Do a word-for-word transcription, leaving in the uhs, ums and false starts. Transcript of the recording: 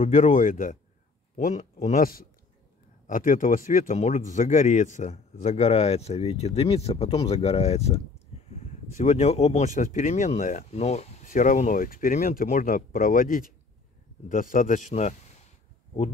Рубероида, он у нас от этого света может загореться, загорается, видите, дымится, потом загорается. Сегодня облачность переменная, но все равно эксперименты можно проводить достаточно удобно.